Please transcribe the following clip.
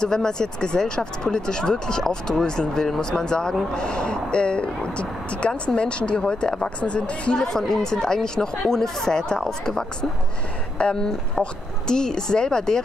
Also wenn man es jetzt gesellschaftspolitisch wirklich aufdröseln will, muss man sagen, die ganzen Menschen, die heute erwachsen sind, viele von ihnen sind eigentlich noch ohne Väter aufgewachsen. Auch die selber, deren